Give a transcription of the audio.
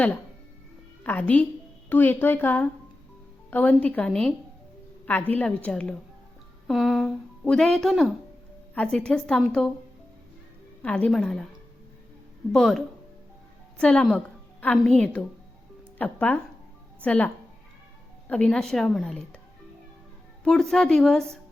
चला. आदी, तू येतोय का? अवंतिकाने आदीला विचारलं. उद्या येतो ना, आज इथेच थांबतो, आदी म्हणाला. बर, चला मग, आम्ही येतो. अप्पा चला, अविनाशराव म्हणालेत. पुढचा दिवस.